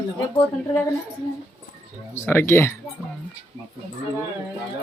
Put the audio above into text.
రేపు పోతుంటారు కదా. ఓకే.